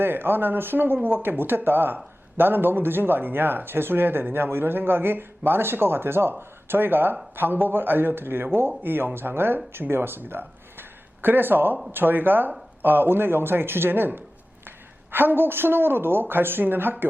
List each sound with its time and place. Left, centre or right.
0.0 s speech: right
15.1 s speech: right